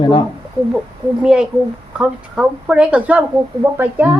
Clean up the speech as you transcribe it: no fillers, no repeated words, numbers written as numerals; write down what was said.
แม่เนาะ กูเมียกู เขาผู้ใดก็ชวนกู กูบ่ไปจั